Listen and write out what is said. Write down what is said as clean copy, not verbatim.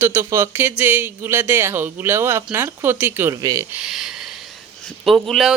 পক্ষে যেইগুলা দেয়া হয় ওগুলাও আপনার ক্ষতি করবে, ওগুলাও।